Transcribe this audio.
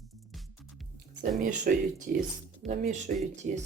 Замішую тісто.